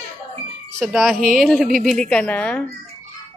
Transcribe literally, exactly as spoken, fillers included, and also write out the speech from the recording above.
So, dahil bibili ka na,